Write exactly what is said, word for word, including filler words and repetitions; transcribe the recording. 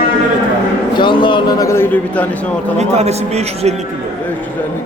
Evet abi. Canlı ağırlığı ne kadar geliyor bir tanesinin ortalama? Bir tanesi beş yüz elli kilo. beş yüz elli.